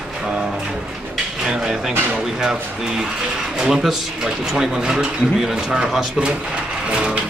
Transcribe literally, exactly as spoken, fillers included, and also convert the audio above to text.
Um, and I think, you know, we have the Olympus, like the twenty-one hundred, could be an entire hospital. Uh,